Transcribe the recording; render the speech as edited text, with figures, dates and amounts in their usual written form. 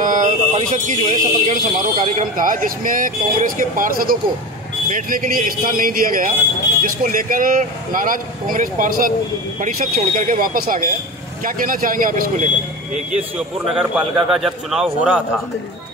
परिषद की जो है शपथ ग्रहण समारोह कार्यक्रम था, जिसमें कांग्रेस के पार्षदों को बैठने के लिए स्थान नहीं दिया गया, जिसको लेकर नाराज कांग्रेस पार्षद परिषद छोड़कर के वापस आ गए। क्या कहना चाहेंगे आप इसको लेकर? देखिए, श्योपुर नगर पालिका का जब चुनाव हो रहा था।